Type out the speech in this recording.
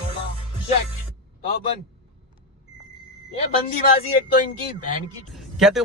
Check turban, ये बंदीबाजी एक तो इनकी बहन की। क्या।